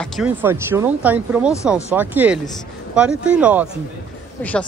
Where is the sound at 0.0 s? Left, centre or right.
Centre.